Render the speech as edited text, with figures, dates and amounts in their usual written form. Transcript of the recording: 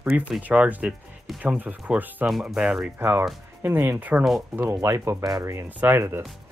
Briefly charged it. It comes with, of course, some battery power in the internal little LiPo battery inside of this.